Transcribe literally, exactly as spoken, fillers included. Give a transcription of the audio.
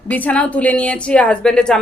বিছানাও তুলে নিয়েছি, হাজব্যান্ডের জামা।